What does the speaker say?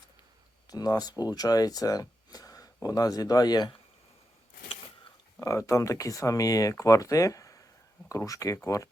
У нас виходить, вона з'їдає там такі самі кварти, кружки кварти.